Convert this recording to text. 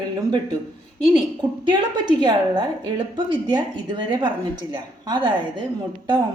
പെട്ടു. ഇനി കുട്ടികളെ പറ്റിക്കാനുള്ള എളുപ്പവിദ്യ ഇതുവരെ പറഞ്ഞിട്ടില്ല. അതായത് മുട്ട.